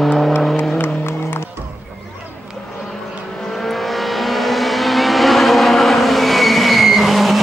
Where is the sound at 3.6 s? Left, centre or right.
Centre.